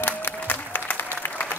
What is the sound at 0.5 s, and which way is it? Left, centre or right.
Applause, left.